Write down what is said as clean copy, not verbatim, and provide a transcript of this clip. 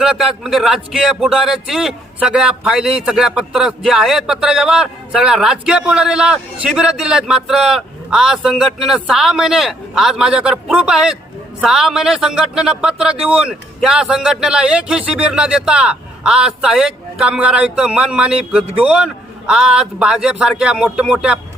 त्यामध्ये राजकीय पुढाऱ्याची सगळ्या फायली, सगळ्या पत्र जे आहेत, पत्रव्यवहार सगळ्या राजकीय पुढाऱ्याला शिबिरात दिले आहेत. मात्र आज संघटनेनं 6 महिने, आज माझ्याकडे प्रूफ आहेत, 6 महिने संघटनेनं पत्र देऊन त्या संघटनेला एकही शिबिर न देता आज सहाय्यक कामगार आयुक्त मनमानी घेऊन आज भाजपसारख्या मोठ्या मोठ्या.